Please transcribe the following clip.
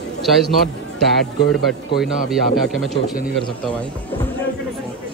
Chai is not that good, but कोई ना, अभी यहाँ पे आके मैं चोचले नहीं कर सकता भाई।